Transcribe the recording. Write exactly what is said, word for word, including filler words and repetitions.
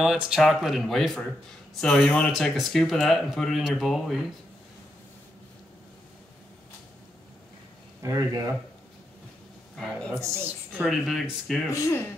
It's chocolate and wafer. So you want to take a scoop of that and put it in your bowl, Eve? There we go. All right, that's a pretty big scoop.